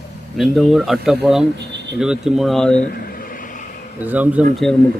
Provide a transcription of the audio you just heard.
Nintavur Attappallam 23வது Zamzam சேர்முக்கு.